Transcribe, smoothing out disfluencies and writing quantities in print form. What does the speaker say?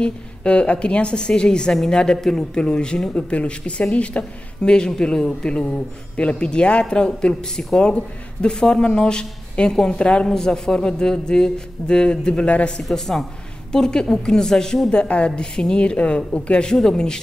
A criança seja examinada pelo especialista, mesmo pela pediatra, pelo psicólogo, de forma a nós encontrarmos a forma de debelar a situação. Porque o que nos ajuda a definir, o que ajuda o Ministério